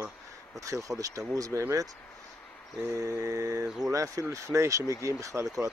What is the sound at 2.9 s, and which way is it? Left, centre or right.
Speech, right.